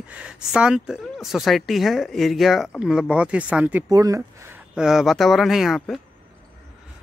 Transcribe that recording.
शांत सोसाइटी है, एरिया मतलब बहुत ही शांतिपूर्ण वातावरण है यहाँ पे।